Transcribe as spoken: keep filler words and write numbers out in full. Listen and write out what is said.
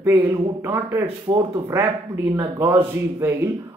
Pale, who totters forth wrapped in a gauzy veil.